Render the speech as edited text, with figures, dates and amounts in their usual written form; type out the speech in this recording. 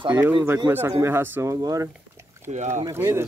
Pelo, vai começar a comer ração agora. Comer comida?